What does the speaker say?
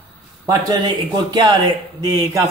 4 cucchiai di caffè.